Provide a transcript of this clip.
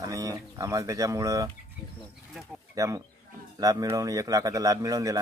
आणि आम्हाला त्याच्यामुळं त्या लाभ मिळवून 1 लाखाचा लाभ मिळवून दिला.